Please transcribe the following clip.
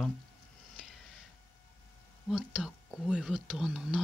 Вот такой вот он у нас.